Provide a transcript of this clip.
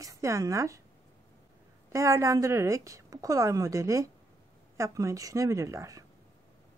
İsteyenler değerlendirerek bu kolay modeli yapmayı düşünebilirler.